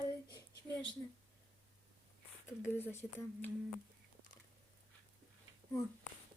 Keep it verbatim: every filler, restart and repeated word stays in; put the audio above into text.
Śmieszne. Podgryza się tam. Mm. O.